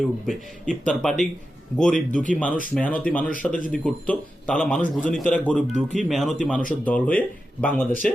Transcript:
উঠবে। ইফতার পার্টি গরিব দুঃখী মানুষ, মেহনতি মানুষের সাথে যদি করতো, তাহলে মানুষ বুঝে নিত এরা গরিব দুঃখী মেহনতি মানুষের দল হয়ে বাংলাদেশে।